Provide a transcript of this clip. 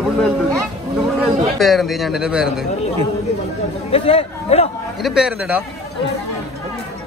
പേരെന്ത്? ഞണ്ടിന്റെ പേരെന്ത്? ഇതിന്റെ പേരെന്താ?